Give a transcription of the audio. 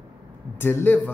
Deliver.